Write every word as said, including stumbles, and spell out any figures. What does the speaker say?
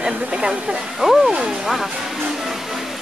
And I think I'm. Oh, wow.